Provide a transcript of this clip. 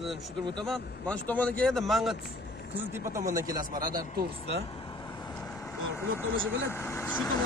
Tushuntirib o'taman. Mana shu tomondan kelganda Mang'it Qiziltepa tomondan kelasiz, radar to'g'risida. Hurmatli tomoshabinlar, shu.